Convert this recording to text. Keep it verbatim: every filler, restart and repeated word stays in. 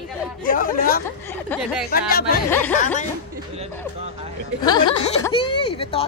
เดี๋ยวเหลือ อยากได้ ปัญญา ขาไหม ขาไหม ไปต่อ.